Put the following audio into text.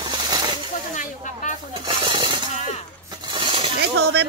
ดูโฆษณาอยู่ค่ะป้าคุณน้ำใจขอบคุณค่ะ ได้โทรไป